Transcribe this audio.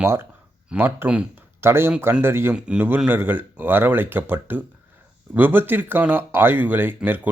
மற்றும் தடயம் கண்டறியும் நிபுணர்கள் வரவழைக்கப்பட்டு விபத்திற்கான ஆய்வுகளை மேற்கொண்டு.